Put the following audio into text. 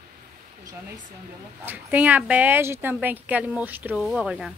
Eu já nem sei onde ela tá mais. Tem a bege também que Kelly mostrou, olha.